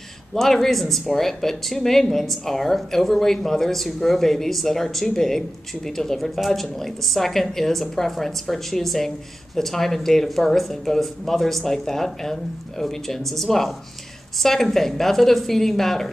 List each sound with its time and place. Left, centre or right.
0.3 s speech: centre